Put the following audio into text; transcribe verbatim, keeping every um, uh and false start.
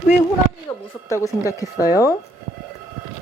왜 호랑이가 무섭다고 생각했어요?